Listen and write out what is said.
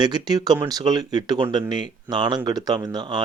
Negative കമന്റ്സുകൾ ഇട്ടുകൊണ്ടെന്നെ നാണം കെടുത്താമെന്ന്.